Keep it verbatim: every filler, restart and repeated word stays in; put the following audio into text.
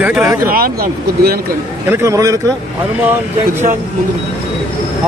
వెనక్కి మురళి వెనక్కి. హనుమాన్ జంక్షన్.